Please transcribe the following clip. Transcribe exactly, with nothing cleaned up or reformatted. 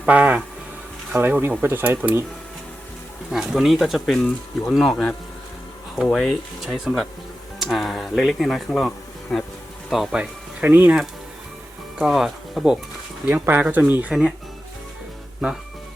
ปลา อะไรพวกนี้ผมก็จะใช้ตัวนี้ อ่าตัวนี้ก็จะเป็นอยู่ข้างนอกนะครับ เอาไว้ใช้สำหรับ อ่าเล็กๆน้อยๆข้างนอกนะครับ ต่อไปแค่นี้นะครับ ก็ระบบเลี้ยงปลาก็จะมีแค่เนี้ย เนาะ